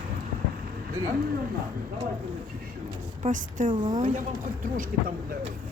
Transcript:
Пастила. Я вам хоч трошки там.